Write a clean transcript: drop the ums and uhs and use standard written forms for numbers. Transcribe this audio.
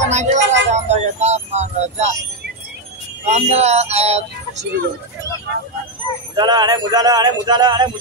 नागे वाला जाऊन ता जा।